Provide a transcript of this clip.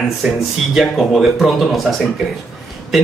Sencilla como de pronto nos hacen creer.